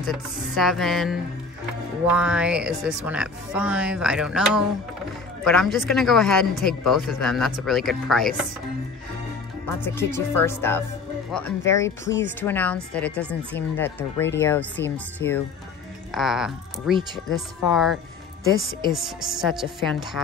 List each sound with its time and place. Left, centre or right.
0.0 s speech: centre
9.9 s speech: centre
18.4 s speech: centre
18.9 s speech: centre